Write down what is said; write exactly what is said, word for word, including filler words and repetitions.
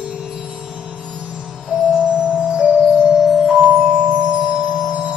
(no speech)